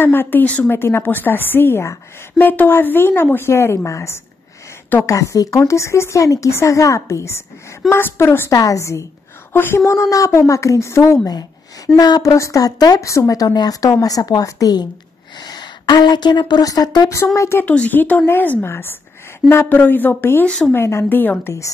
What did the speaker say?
Σταματήσουμε την αποστασία με το αδύναμο χέρι μας. Το καθήκον της χριστιανικής αγάπης μας προστάζει όχι μόνο να απομακρυνθούμε, να προστατέψουμε τον εαυτό μας από αυτήν, αλλά και να προστατέψουμε και τους γείτονές μας, να προειδοποιήσουμε εναντίον της.